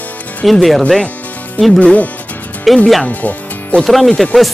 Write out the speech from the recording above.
il verde, il blu e il bianco, o tramite questo